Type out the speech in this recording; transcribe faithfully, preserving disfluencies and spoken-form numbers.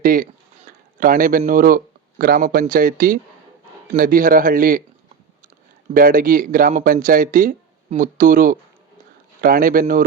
ರಾಣೆಬೆನ್ನೂರು ಗ್ರಾಮ ಪಂಚಾಯಿತಿ ನದಿಹರಹಳ್ಳಿ, ಬ್ಯಾಡಗಿ ಗ್ರಾಮ ಪಂಚಾಯಿತಿ ಮುತ್ತೂರು, ರಾಣೆಬೆನ್ನೂರು.